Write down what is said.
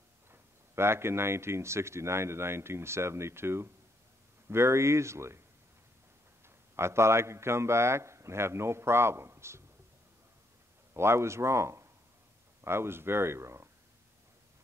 back in 1969 to 1972 very easily. I thought I could come back and have no problems. Well, I was wrong. I was very wrong.